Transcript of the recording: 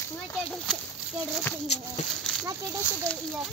ᱱᱚᱣᱟ ᱪᱮᱰᱮ ᱥᱮᱫ ᱤᱭᱟᱹ᱾ ᱱᱚᱣᱟ ᱪᱮᱰᱮ ᱥᱮᱫ ᱤᱭᱟᱹ᱾